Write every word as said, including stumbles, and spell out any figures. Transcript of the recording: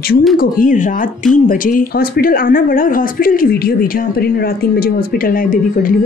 जून को ही रात तीन बजे हॉस्पिटल आना पड़ा और हॉस्पिटल की वीडियो भी, जहाँ पर इन्होंने रात तीन बजे हॉस्पिटल आए, बेबी को डिलीवर।